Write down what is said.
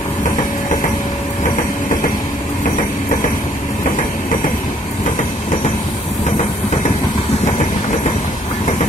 (no speech)